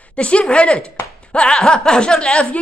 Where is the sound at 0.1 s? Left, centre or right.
Left.